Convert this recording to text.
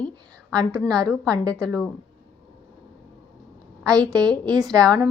అంటున్నారు పండితులు. అయితే ఈ శ్రావణ.